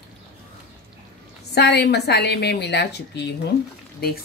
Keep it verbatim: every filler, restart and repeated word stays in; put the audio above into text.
सारे मसाले मैं मिला चुकी हूँ, देख।